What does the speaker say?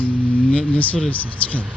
Не, не сварився, чекай.